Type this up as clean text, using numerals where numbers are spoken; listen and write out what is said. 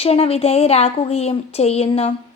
വിധേയരാക്കുകയും ചെയ്യുന്നു.